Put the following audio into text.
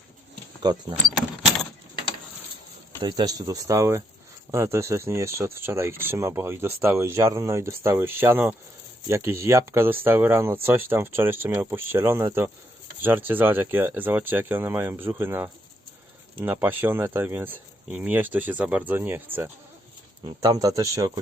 Kotna. Tutaj też tu dostały. One też jeszcze od wczoraj ich trzyma, bo i dostały ziarno, i dostały siano. Jakieś jabłka dostały rano, coś tam wczoraj jeszcze miały pościelone, to żarcie, zobaczcie, jakie one mają brzuchy napasione, tak więc im jeść to się za bardzo nie chce. Tamta też się.